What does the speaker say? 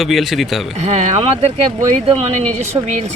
BLC দিতে হবে। হ্যাঁ, আমাদেরকে বৈধ মানে নিজস্ব বিএলসি।